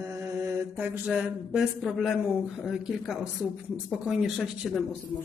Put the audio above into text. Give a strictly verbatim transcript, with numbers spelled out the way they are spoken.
Także bez problemu kilka osób, spokojnie sześć siedem osób może.